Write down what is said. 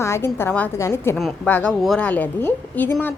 ఆగిన తర్వాత కానీ తినము, బాగా ఊరాలి అది. ఇది మాత్రం.